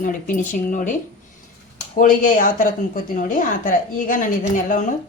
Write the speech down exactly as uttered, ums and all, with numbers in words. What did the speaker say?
ನೋಡಿ, ಫಿನಿಶಿಂಗ್ ನೋಡಿ. ಹೋಳಿಗೆ ಯಾವ ಥರ ತುಂಬ್ಕೋತೀನಿ ನೋಡಿ, ಆ ಥರ. ಈಗ ನಾನು ಇದನ್ನೆಲ್ಲವನ್ನು.